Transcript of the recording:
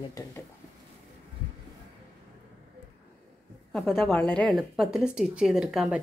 അപ്പോൾ അത് വളരെ എളുപ്പത്തിൽ സ്റ്റിച്ച് ചെയ്തെടുക്കാൻ പറ്റും.